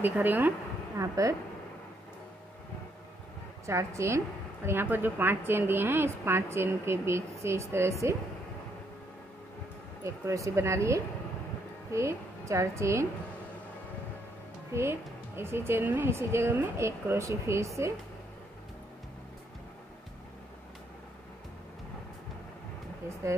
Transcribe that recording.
दिखा रही हूँ। यहाँ पर 4 चेन और यहाँ पर जो 5 चेन दिए हैं, इस 5 चेन के बीच से इस तरह से एक क्रोशी बना लिए, फिर 4 चेन, फिर इसी चेन में इसी जगह में एक क्रोशी फिर से इस तरह।